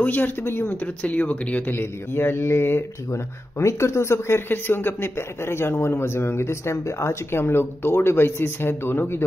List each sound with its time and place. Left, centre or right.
0.0 s speech: left
1.8 s speech: left